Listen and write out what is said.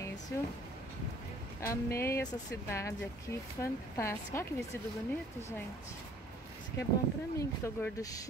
Amei essa cidade aqui, fantástica. Olha que vestido bonito, gente. Isso aqui é bom pra mim, que tô gorduchinha.